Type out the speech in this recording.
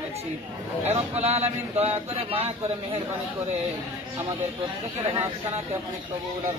রব্বুল আলামিন দয়া করে, মায়া করে, মেহেরবানি করে আমাদের প্রত্যেকের হাতখানাকে আপনি কবুল আর